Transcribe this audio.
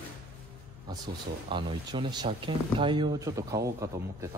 あ、そうそう、一応ね、車検対応ちょっと買おうかと思ってた。